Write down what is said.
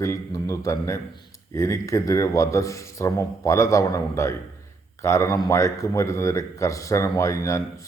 നിന്നു തന്നെ എനിക്കെതിരെ വധശ്രമം പലതവണ ഉണ്ടായി. കാരണം മയക്കുമരുന്നിനെതിരെ കർശനമായി ഞാൻ.